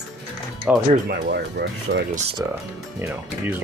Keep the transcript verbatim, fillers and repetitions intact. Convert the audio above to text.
Oh, here's my wire brush. So I just, uh, you know, use